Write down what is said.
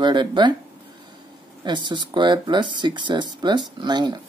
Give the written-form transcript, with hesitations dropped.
Divided by s square plus 6s plus 9.